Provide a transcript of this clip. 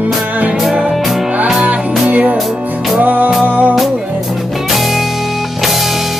Mind, I hear calling.